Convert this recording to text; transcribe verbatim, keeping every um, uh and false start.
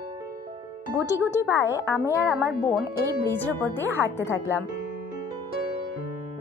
গুটি গুটি পায়ে আমি আর আমার বোন এই ব্রিজের ওপর দিয়ে হাঁটতে থাকলাম।